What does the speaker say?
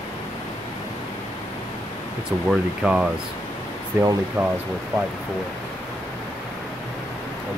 It's a worthy cause. It's the only cause worth fighting for.